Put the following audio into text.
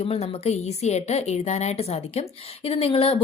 നമുക്ക് ഈസി ആയിട്ട് എഴുതാനായിട്ട് സാധിക്കും. ഇത് നിങ്ങൾ